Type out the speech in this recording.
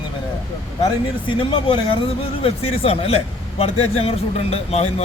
കാരണം ഇനി ഒരു സിനിമ പോലെ, കാരണം ഇത് ഒരു വെബ് സീരീസ് ആണ് അല്ലേ? അപ്പൊ അടുത്ത ആഴ്ച ഞങ്ങളുടെ ഷൂട്ടുണ്ട് മാഹിൻ.